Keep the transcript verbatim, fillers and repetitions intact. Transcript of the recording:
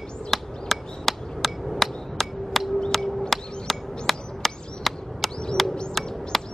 (no speech)